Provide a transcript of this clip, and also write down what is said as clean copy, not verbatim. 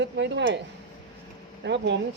ไว้ด้วย นะครับผม